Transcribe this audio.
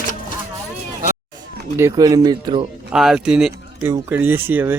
દેખો ને મિત્રો, આરતીને એવું કરીએ છીએ હવે.